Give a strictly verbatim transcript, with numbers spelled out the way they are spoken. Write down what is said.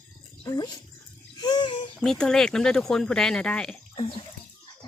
อุ้ย มีตัวเลขน้ำเด้อทุกคนผู้ใดน่ะได้